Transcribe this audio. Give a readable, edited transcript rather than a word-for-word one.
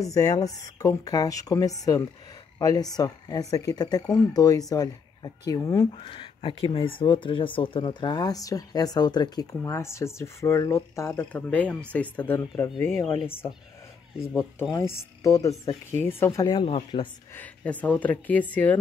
Elas com cacho começando. Olha só, essa aqui tá até com dois, olha. Aqui um, aqui mais outro, já soltando outra haste. Essa outra aqui com hastes de flor lotada também, eu não sei se tá dando pra ver, olha só. Os botões, todas aqui são falealófilas. Essa outra aqui, esse ano.